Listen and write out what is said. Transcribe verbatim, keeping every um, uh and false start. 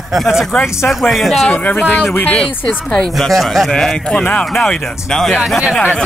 That's a great segue into No, Flo everything that we do. pays his payment. That's right. Thank you. Well, now, now he does. Now I yeah, Yeah, now he does.